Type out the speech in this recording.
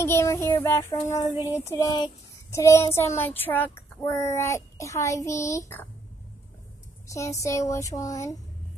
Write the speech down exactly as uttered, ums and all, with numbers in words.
Gamer here, back for another video today. Today inside my truck, we're at Hy-Vee. Can't say which one.